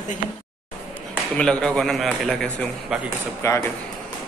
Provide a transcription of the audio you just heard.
तुम्हें लग रहा होगा ना मैं अकेला कैसे हूँ, बाकी के सब कहाँ गए।